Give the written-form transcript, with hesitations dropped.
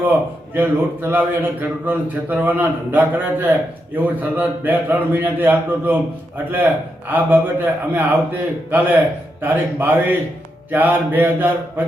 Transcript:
જે લૂંટ ચલાવી અને ખેડૂતોને છેતરવાના ધંધા કરે છે, એવું સતત 2-3 મહિનાથી હાલતું હતું. એટલે આ બાબતે અમે આવતીકાલે તારીખ 22/4/2025.